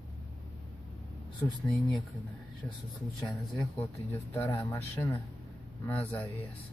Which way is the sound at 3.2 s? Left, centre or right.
Centre.